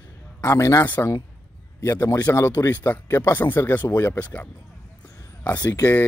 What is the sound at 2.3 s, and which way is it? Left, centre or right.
Speech, left.